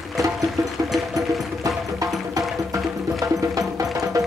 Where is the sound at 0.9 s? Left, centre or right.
Centre.